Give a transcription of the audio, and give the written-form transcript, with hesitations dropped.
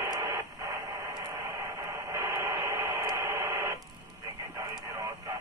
Yankee Charlie 0 Oscar.